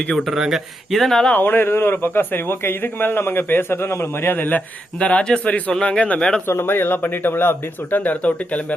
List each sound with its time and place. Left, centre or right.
0.2 s speech: centre
1.3 s a man's voice: left
4.9 s a man's voice: left
6.5 s a man's voice: left